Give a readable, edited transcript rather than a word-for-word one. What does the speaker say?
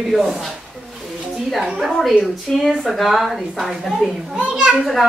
ပြီးတော့မှ ကြီးလာ သူတို့တွေကို ချင်းစကားတွေ စာမသင်ဘူး။ ချင်းစကား